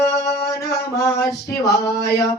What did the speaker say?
नमः शिवाय.